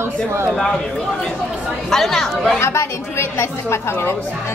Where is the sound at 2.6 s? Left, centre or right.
Left.